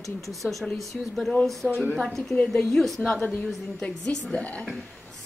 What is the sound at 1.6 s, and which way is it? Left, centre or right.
A woman's voice, centre.